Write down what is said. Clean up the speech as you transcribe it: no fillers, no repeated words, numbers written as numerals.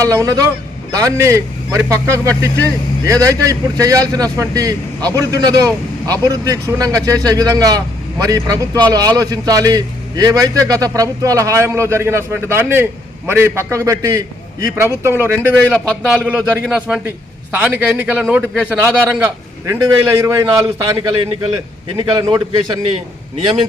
ఉన్నదో దాన్ని మరి పక్కకు పట్టించి ఏదైతే ఇప్పుడు చేయాల్సినటువంటి అభివృద్ధి ఉన్నదో అభివృద్ధి క్షుణ్ణంగా చేసే విధంగా మరి ప్రభుత్వాలు ఆలోచించాలి. ఏవైతే గత ప్రభుత్వాల హయాంలో జరిగినటువంటి దాన్ని మరి పక్కకు పెట్టి ఈ ప్రభుత్వంలో 2014లో జరిగినటువంటి స్థానిక ఎన్నికల నోటిఫికేషన్ ఆధారంగా 2024 స్థానిక ఎన్నికల నోటిఫికేషన్ని.